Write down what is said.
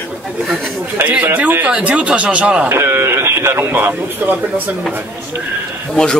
T'es où toi, Jean-Jean, là? Je suis à l'ombre. Je te rappelle dans 5 minutes. Moi, je